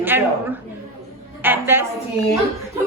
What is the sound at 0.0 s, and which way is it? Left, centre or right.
Speech, centre.